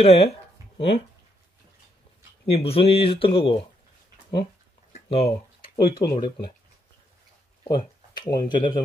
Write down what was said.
그래? 응? 니 무슨 일이 있었던 거고? 응? 너, 어이, 또 놀래보네. 어이, 이제 냄새.